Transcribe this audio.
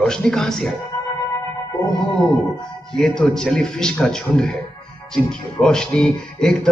रोशनी कहां से आई? ओहो, ये तो जेलीफिश का झुंड है जिनकी रोशनी एकदम।